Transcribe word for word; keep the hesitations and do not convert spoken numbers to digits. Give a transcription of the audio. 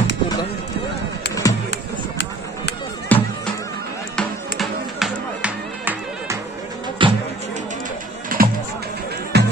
Buradan.